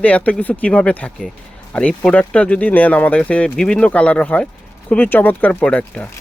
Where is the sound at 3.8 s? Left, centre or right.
Left.